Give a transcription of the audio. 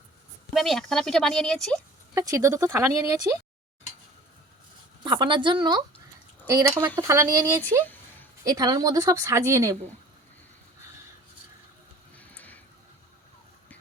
আমি এক থালা পিঠে বানিয়ে নিয়েছি। একটা ছিদ্রযুক্ত থালা নিয়ে নিয়েছি ভাপানোর জন্য। এইরকম একটা থালা নিয়ে নিয়েছি। এই থালার মধ্যে সব সাজিয়ে নেব।